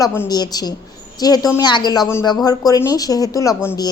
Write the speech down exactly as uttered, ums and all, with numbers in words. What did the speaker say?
লবণ দিয়েছি। যেহেতু আমি আগে লবণ ব্যবহার করিনি সেহেতু লবণ দিয়ে।